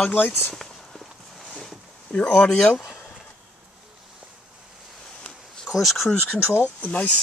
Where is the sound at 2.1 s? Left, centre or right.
Left.